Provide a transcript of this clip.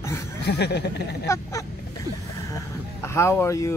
How are you?